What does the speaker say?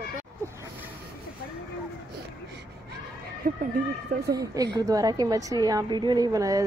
एक गुरुद्वारा की मछली, यहाँ वीडियो नहीं बनाया।